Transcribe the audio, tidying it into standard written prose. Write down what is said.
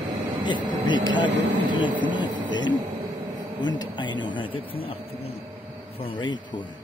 SBB Cargo International zu sehen und eine 186er von Railpool.